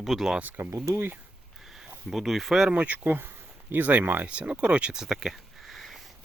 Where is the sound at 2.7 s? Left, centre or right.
Right.